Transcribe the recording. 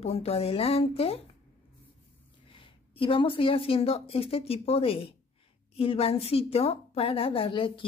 Punto adelante. Y vamos a ir haciendo este tipo de hilvancito para darle aquí.